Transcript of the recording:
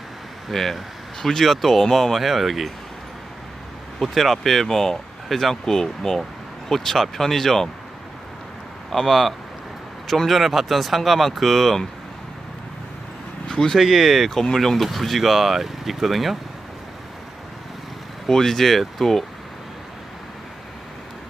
예, 부지가 또 어마어마해요, 여기. 호텔 앞에 뭐 해장국, 뭐 포차, 편의점. 아마 좀 전에 봤던 상가만큼 두세 개 건물 정도 부지가 있거든요. 곧 이제 또.